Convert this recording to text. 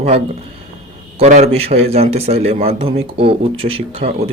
ভাগ করার বিষয়ে জানতে চাইলে মাধ্যমিক ও উচ্চ শিক্ষা।